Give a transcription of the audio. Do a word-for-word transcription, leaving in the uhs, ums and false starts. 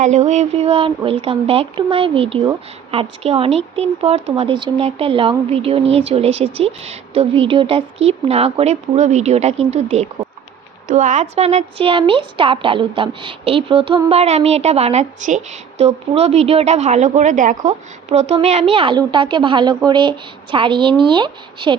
Hello everyone, welcome back to my video. আজকে অনেক দিন পর তোমাদের জন্য একটা লং ভিডিও নিয়ে চলে এসেছি। তো ভিডিওটা স্কিপ না করে পুরো ভিডিওটা কিন্তু দেখো। তো আজ বানাচ্ছি আমি স্টাফড আলুর দম। এই প্রথমবার আমি এটা বানাচ্ছি, তো পুরো ভিডিওটা ভালো করে দেখো। প্রথমে আমি আলুটাকে ভালো করে ছাড়িয়ে নিয়ে সে।